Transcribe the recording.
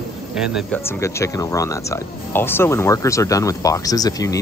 And they've got some good chicken over on that side. Also, when workers are done with boxes, if you need